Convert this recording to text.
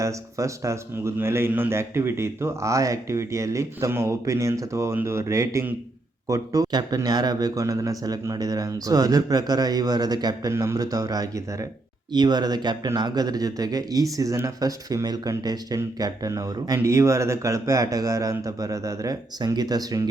First task ಮುಗಿದ್ಮೇಲೆ ಇನ್ನೊಂದು activity ಇತ್ತು. ಆ ಆ್ಯಕ್ಟಿವಿಟಿಯಲ್ಲಿ ತಮ್ಮ ಒಪಿನಿಯನ್ಸ್ ಅಥವಾ ಒಂದು ರೇಟಿಂಗ್ ಕೊಟ್ಟು ಕ್ಯಾಪ್ಟನ್ ಯಾರಾಗಬೇಕು ಅನ್ನೋದನ್ನ ಸೆಲೆಕ್ಟ್ ಮಾಡಿದ್ದಾರೆ. ಸೊ ಅದ್ರ ಪ್ರಕಾರ ಈ ವಾರದ ಕ್ಯಾಪ್ಟನ್ ನಮೃತ ಅವರು ಆಗಿದ್ದಾರೆ. ಈ ವಾರದ ಕ್ಯಾಪ್ಟನ್ ಆಗೋದ್ರ ಜೊತೆಗೆ ಈ ಸೀಸನ್ನ first female contestant captain ಅವರು. ಆ್ಯಂಡ್ ಈ ವಾರದ ಕಳಪೆ ಆಟಗಾರ ಅಂತ ಬರೋದಾದ್ರೆ ಸಂಗೀತ ಶೃಂಗೇರಿ.